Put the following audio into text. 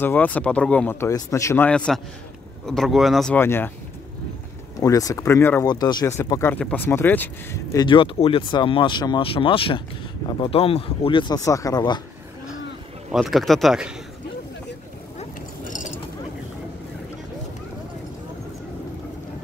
Называться по-другому, то есть начинается другое название улицы. К примеру, вот даже если по карте посмотреть, идет улица Маши, Маши, Маши, а потом улица Сахарова. Вот как-то так.